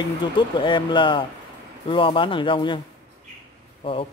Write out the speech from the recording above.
Kênh YouTube của em là loa bán hàng rong nha. Rồi, ok.